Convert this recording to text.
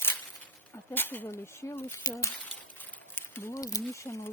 А те, що залишилося, було змішано.